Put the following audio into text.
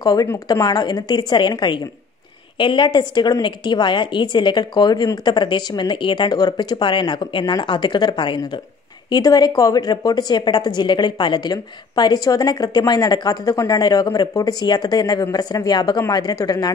Covid മുക്തമാണോ എന്ന് തിരിച്ചറിയാൻ കഴിയും. എല്ലാ ടെസ്റ്റുകളും നെഗറ്റീവായാൽ ഈ ജില്ലകൾ കോവിഡ് വിമുക്ത പ്രദേശമെന്ന് ഏതാണ്ട് ഉറപ്പിച്ചു പറയാനാകും എന്നാണ് അധികൃതർ പറയുന്നത്. ഇതുവരെ കോവിഡ് റിപ്പോർട്ട് ചെയ്യപ്പെടാത്ത ജില്ലകളിൽ പലതിലും പരിശോധന കൃത്യമായി നടക്കാത്തതുകൊണ്ടാണ് രോഗം റിപ്പോർട്ട് ചെയ്യാത്തത് എന്ന വിമർശനം വ്യാപകമായതിനെ തുടർന്നാണ്.